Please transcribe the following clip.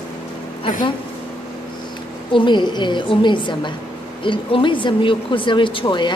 Ev omasum e. Omasum mucosa wê çawa ye؟